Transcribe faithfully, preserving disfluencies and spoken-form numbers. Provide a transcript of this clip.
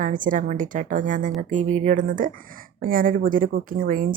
കാണിച്ചു തരാൻ വേണ്ടിയിട്ടാട്ടോ ഞാൻ നിങ്ങൾക്ക് ഈ വീഡിയോ ഇടുന്നത്. അപ്പോൾ ഞാനൊരു പുതിയൊരു കുക്കിംഗ് റേഞ്ച്.